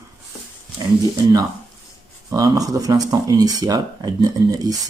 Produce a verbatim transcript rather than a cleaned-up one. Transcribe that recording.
عندي ان غناخدو في l'instant initial، عندنا ان I C.